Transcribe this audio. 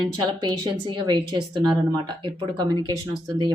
చాలా పేషెన్సీగా వెయిట్ చేస్తున్నారనమాట. ఎప్పుడు కమ్యూనికేషన్ వస్తుంది?